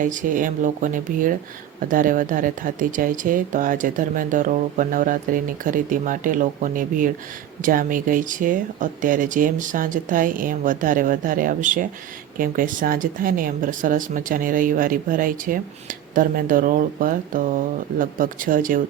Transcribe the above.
છે એમ લોકોની ભીડ વધારે વધારે થતી જાય છે. તો આજે ધર્મેન્દ્ર રોડ ઉપર નવરાત્રિની ખરીદી માટે લોકોની ભીડ જામી ગઈ છે. અત્યારે જેમ સાંજ થાય એમ વધારે વધારે આવશે, કેમ કે સાંજ થાય ને એમ સરસ મજાની રવિવારી ભરાય છે ધર્મેન્દ્ર રોડ ઉપર. તો લગભગ 6 જેવું.